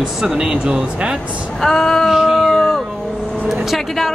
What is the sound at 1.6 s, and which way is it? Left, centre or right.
Female singing, centre.